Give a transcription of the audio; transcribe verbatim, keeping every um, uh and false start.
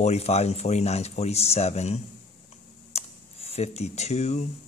forty-five and forty-nine is forty-seven. fifty-two.